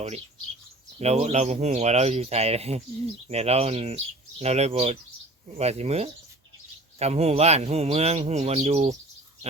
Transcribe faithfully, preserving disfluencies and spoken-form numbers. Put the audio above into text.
เราเราบ่ฮู้ว่าเราอยู่ไส เดี๋ยวเราเราเลยบ่ ว่าสิมื้อ คำฮู้บ้านฮู้เมืองฮู้บ่อนอยู่